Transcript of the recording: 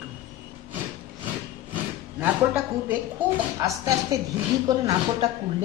নারকলটা কুড়বে খুব আস্তে আস্তে ধীরে ধীরে করে নারকলটা কুড়লে।